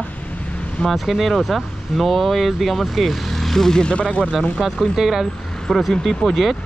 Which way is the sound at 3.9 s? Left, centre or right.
Left.